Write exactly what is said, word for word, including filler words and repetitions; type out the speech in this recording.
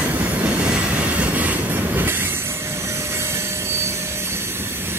(no speech)